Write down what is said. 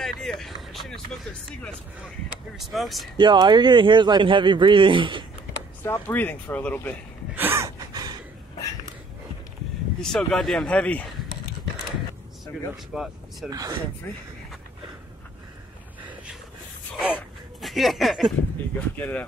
Idea. I shouldn't have smoked those cigarettes before. Here he smokes. Yo, all you're gonna hear is my heavy breathing. Stop breathing for a little bit. He's so goddamn heavy. It's a good enough spot. Set him free. Yeah. Here you go. Get it out.